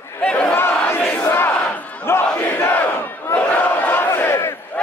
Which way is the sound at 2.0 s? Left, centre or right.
Left.